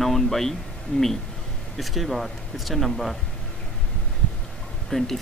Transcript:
Noun by me. इसके बाद question number 20।